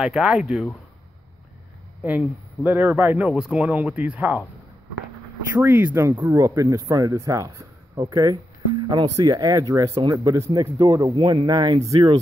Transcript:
Like I do, and let everybody know what's going on with these houses. Trees done grew up in the front of this house, okay? I don't see an address on it, but it's next door to 190.